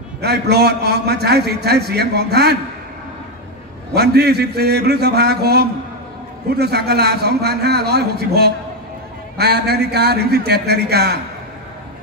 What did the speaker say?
ได้โปรดออกมาใช้สิทธิ์ใช้เสียงของท่าน วันที่ 14 พฤษภาคม พุทธศักราช 2566 8 นาฬิกาถึง 17 นาฬิกา